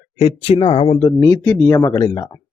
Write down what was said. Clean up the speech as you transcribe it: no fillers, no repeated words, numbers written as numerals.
ಹೆಚ್ಚಿನ ಒಂದು ನೀತಿ ನಿಯಮಗಳಿಲ್ಲ.